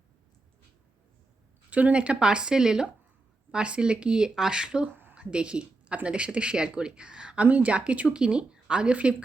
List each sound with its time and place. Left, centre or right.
1.7 s speech: right
4.9 s a sound: right
5.1 s speech: centre